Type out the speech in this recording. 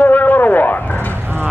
Walk.